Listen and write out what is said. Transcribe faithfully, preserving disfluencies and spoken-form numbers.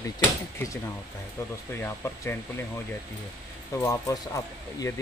नीचे खींचना होता है। तो दोस्तों यहाँ पर चेन पुलिंग हो जाती है। तो वापस आप यदि।